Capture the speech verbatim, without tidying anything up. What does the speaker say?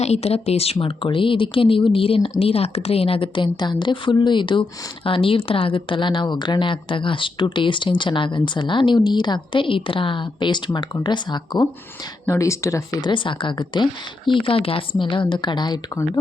ಈ ಥರ ಪೇಸ್ಟ್ ಮಾಡ್ಕೊಳ್ಳಿ. ಇದಕ್ಕೆ ನೀವು ನೀರೇನು ನೀರು ಹಾಕಿದ್ರೆ ಏನಾಗುತ್ತೆ ಅಂತ ಅಂದರೆ ಫುಲ್ಲು ಇದು ನೀರು ಥರ ಆಗುತ್ತಲ್ಲ, ನಾವು ಒಗ್ಗರಣೆ ಹಾಕಿದಾಗ ಅಷ್ಟು ಟೇಸ್ಟ್ ಏನು ಚೆನ್ನಾಗಿ ಅನಿಸಲ್ಲ. ನೀವು ನೀರು ಹಾಕದೆ ಈ ಥರ ಪೇಸ್ಟ್ ಮಾಡಿಕೊಂಡ್ರೆ ಸಾಕು. ನೋಡಿ, ಇಷ್ಟು ರಫ್ ಇದ್ದರೆ ಸಾಕಾಗುತ್ತೆ. ಈಗ ಗ್ಯಾಸ್ ಮೇಲೆ ಒಂದು ಕಡಾಯಿ ಇಟ್ಕೊಂಡು.